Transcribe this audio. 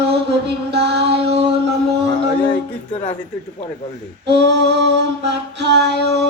গোবিন্দায় নমো নমঃ। কীর্তন আছে তো একটু পরে করলে। ওম পার্থায়।